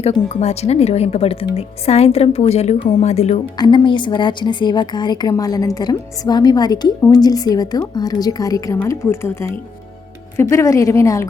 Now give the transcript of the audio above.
కుంకుమార్చన నిర్వహింపబడుతుంది. సాయంత్రం పూజలు, హోమాదులు, అన్నమయ్య స్వరార్చన సేవా కార్యక్రమాల అనంతరం స్వామివారికి ఊంజిల్ సేవతో ఆ రోజు కార్యక్రమాలు పూర్తవుతాయి. ఫిబ్రవరి 24.